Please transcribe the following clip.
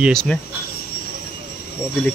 ये इसमें। तो अभी।